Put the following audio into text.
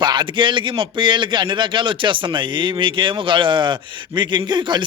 25 ఏళ్ళకి 30 ఏళ్ళకి అన్ని రకాలు వచ్చేస్తున్నాయి. మీకేమో మీకు ఇంకా కళ్ళు.